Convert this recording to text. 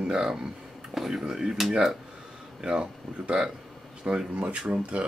Well, even yet, you know, look at that. There's not even much room to